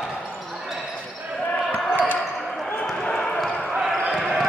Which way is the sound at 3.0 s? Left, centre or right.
Centre.